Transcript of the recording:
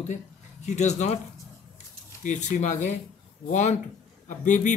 He does not, page 3 में आ गए, want a baby.